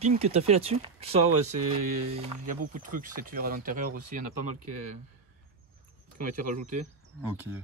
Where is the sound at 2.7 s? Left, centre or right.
Right.